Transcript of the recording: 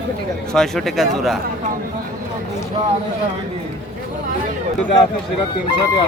600 টাকা জোড়া। যেটা আছে সেটা 300 টাকা।